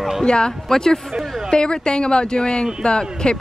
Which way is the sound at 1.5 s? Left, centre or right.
Left.